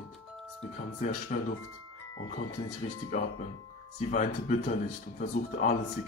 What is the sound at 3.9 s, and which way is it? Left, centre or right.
Speech, left.